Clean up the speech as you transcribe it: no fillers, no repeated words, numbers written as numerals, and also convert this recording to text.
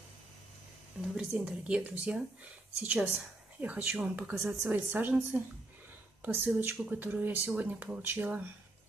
Добрый день, дорогие друзья! Сейчас я хочу вам показать свои саженцы, посылочку, которую я сегодня получила.